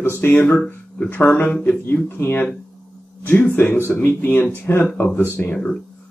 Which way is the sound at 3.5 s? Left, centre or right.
Left.